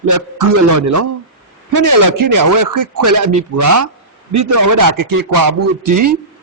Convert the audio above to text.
လၢကုၢ်အလီၢ်န့ၣ်လီၤ. ဖဲန့ၣ်အလီၢ်ခံန့ၣ် အဝဲဃ့ခွဲးလၢအမံၤပှၢ် ဒ်သိးအဝဲဒၣ်ကက့ၤကွၢ်အဘူးအတံၢ်